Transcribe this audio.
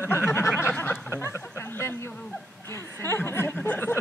And then you will get same consequences.